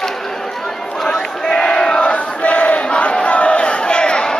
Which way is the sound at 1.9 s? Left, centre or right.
Left.